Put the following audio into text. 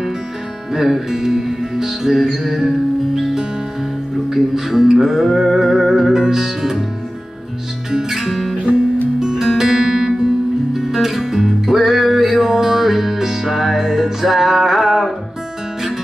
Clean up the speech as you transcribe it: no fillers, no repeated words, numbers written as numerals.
Mary's lips, looking for Mercy Street, where your insides out.